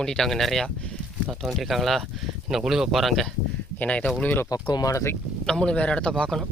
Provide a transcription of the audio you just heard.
தோண்டிட்டாங்க நிறையா. தோண்டிருக்காங்களா, இன்னும் உழுக போகிறாங்க. ஏன்னா இதை உழுகிற பக்குவமானது. நம்மளும் வேறு இடத்த பார்க்கணும்.